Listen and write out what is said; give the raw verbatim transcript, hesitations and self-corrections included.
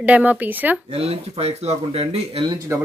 Demo piece. L నుంచి five X దాకా ఉంటాయండి. ఎల్ నుంచి డబల్.